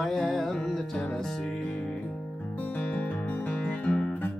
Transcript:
And the Tennessee.